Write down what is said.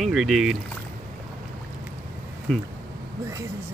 Angry dude. Look at his.